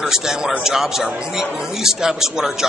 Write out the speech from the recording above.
Understand what our jobs are. When we establish what our jobs